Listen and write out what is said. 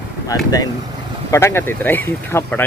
මත් දැන් පටන් ගත්තා විතරයි. තාම පටන්.